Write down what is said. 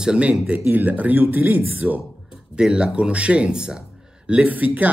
Il riutilizzo della conoscenza, l'efficacia.